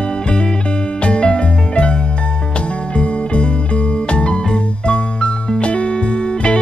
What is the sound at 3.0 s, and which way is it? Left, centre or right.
Music, left.